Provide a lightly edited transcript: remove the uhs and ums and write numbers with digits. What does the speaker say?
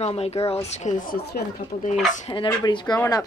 All my girls, because it's been a couple days and everybody's growing up.